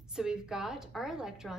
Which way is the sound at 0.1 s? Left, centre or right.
Centre.